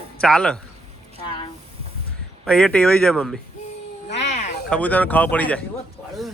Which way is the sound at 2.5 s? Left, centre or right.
Centre.